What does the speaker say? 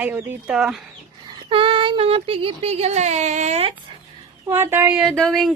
Tayo dito. Hi, mga piggy-pigilets! What are you doing?